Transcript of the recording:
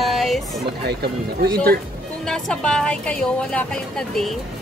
Guys. Mag-hi ka muna. Uy, So, kung nasa bahay kayo, wala kayong ka-date.